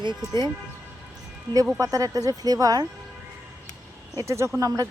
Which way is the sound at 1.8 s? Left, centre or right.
Right.